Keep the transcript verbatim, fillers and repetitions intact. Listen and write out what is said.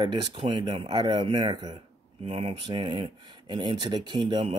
Of this queendom, out of America. You know what I'm saying? And, and into the kingdom.